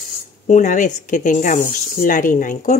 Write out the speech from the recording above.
Una vez que tengamos la harina incorporada,